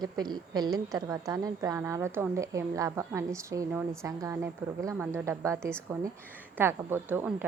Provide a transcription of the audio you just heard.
వెళ్ళిన తర్వాత నేను ప్రాణాలతో ఉండి ఏం లాభం అని శ్రీను నిజంగానే పురుగుల మందు డబ్బా తీసుకొని తాగబోతూ ఉంటాడు.